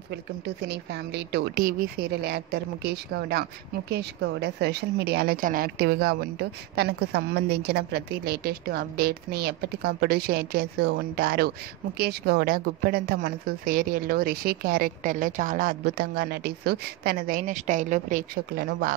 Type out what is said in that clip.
Welcome to Cine Family 2. TV serial actor Mukesh Gowda. Mukesh Gowda social మీడియాలో చాలా యాక్టివ్గా ఉంటూ తనకు సంబంధించిన ప్రతి లేటెస్ట్ అప్డేట్స్ని ఎప్పటికప్పుడు షేర్ చేస్తూ ఉంటారు. ముఖేష్ గౌడ గుప్పెడంత మనసు సీరియల్లో రిషి క్యారెక్టర్లో చాలా అద్భుతంగా నటిస్తూ తనదైన స్టైల్లో ప్రేక్షకులను బాగా.